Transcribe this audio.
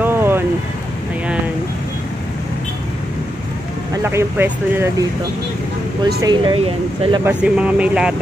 Yun. Ayan. Malaki yung pwesto nila dito. Wholesaler yan. Sa labas yung mga may lata.